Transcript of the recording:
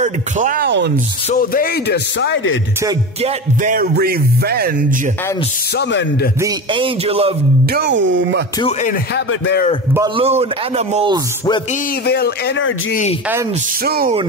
Clowns. So they decided to get their revenge and summoned the Angel of Doom to inhabit their balloon animals with evil energy. And soon